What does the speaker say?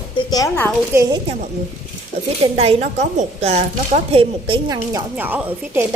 Tôi kéo là ok hết nha mọi người. Ở phía trên đây nó có thêm một cái ngăn nhỏ nhỏ ở phía trên.